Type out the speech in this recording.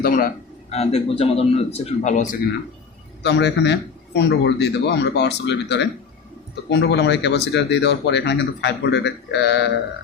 আমরা দেখবো যে আমাদের অন্য সেকশন ভালো আছে কিনা। তো আমরা এখানে 15 ভোল্ট দিয়ে দেবো আমরা পাওয়ার সাপ্লাইয়ের ভিতরে। তো 15 ভোল্ট আমরা এই ক্যাপাসিটার দিয়ে দেওয়ার পর এখানে কিন্তু 5 ভোল্ট একটা।